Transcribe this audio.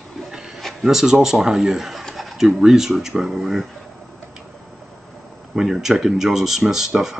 And this is also how you do research, by the way, when you're checking Joseph Smith stuff.